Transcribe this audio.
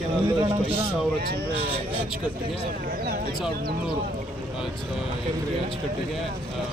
5,000 ಚಿಲ್ಲರೆ ಅಚ್ಚುಕಟ್ಟಿಗೆ, 5,300 ಎಕರೆ ಅಚ್ಚುಕಟ್ಟಿಗೆ.